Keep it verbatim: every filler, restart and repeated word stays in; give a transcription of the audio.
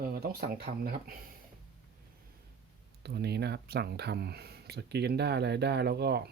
ออต้องสั่งทำนะครับ ตัวนี้นะครับสั่งทำสกรีนได้อะไรได้แล้วก็